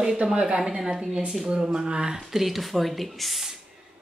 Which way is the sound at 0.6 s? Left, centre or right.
Centre.